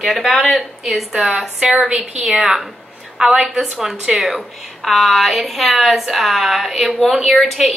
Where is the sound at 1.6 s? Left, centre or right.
Centre.